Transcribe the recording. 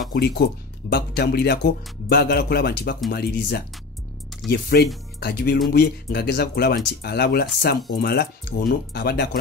Bakuliko bakutambulirako, baagala kulaba nti bakumaliriza. Ye Fred Kajubi Lumbuye ng'agezaako kulaba nti alabula Sam Omala ono abadde akola.